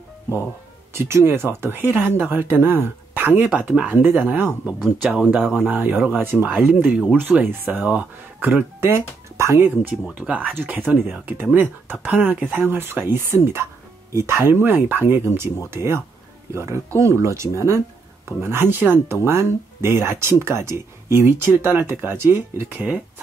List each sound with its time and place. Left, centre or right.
0.9 s speech: right
3.4 s speech: centre; by 9.7 s right
10.1 s speech: right
17.0 s speech: right